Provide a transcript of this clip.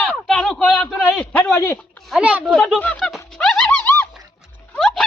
તારું કોઈ આવતું નહીં. હેડ વાજી. અલે આ ઉતર તું.